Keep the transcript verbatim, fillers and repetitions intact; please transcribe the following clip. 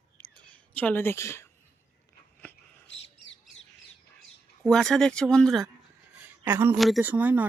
চলো দেখি। কুয়াশা দেখছো বন্ধুরা? এখন ঘড়িতে সময় নটা।